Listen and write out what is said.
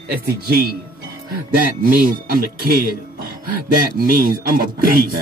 STG. That means I'm the kid. That means I'm a beast.